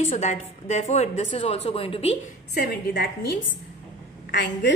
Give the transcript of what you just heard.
So that therefore this is also going to be 70. That means angle